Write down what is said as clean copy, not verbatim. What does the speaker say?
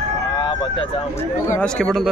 Last button.